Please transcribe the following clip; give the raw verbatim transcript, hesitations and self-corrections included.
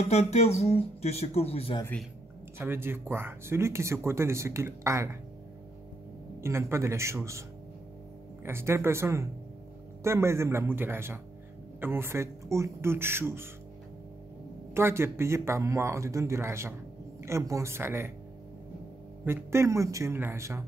Contentez-vous de ce que vous avez. Ça veut dire quoi? Celui qui se contente de ce qu'il a, il n'aime pas de les choses. Il y a certaines personnes, tellement elles aiment l'amour de l'argent, elles vont faire d'autres choses. Toi, tu es payé par mois, on te donne de l'argent, un bon salaire. Mais tellement tu aimes l'argent,